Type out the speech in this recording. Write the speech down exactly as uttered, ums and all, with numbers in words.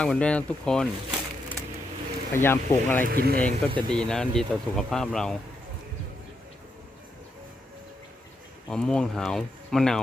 กันด้วยนะทุกคน พยายามปลูกอะไรกินเองก็จะดีนะ ดีต่อสุขภาพเรา มะม่วงหาวมะนาว